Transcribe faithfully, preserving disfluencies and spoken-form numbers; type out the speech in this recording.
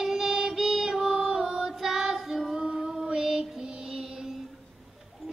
Ene bihotza zuekin.